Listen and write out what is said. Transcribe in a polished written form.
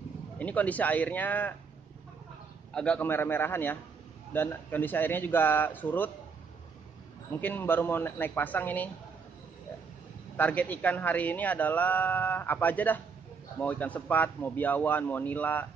Ini kondisi airnya agak kemerah-merahan ya, dan kondisi airnya juga surut. Mungkin baru mau naik pasang ini. Target ikan hari ini adalah apa aja dah. Mau ikan sepat, mau biawan, mau nila.